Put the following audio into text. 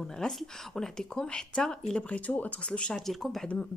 غسل، ونعطيكم حتى الا بغيتو تغسلوا الشعر ديالكم بعد.